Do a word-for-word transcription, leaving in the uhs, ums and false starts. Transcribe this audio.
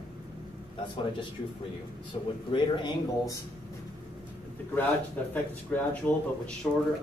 That's what I just drew for you. So with greater angles, the, grad, the effect is gradual, but with shorter